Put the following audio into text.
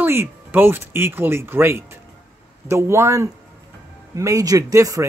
Really both equally great. The one major difference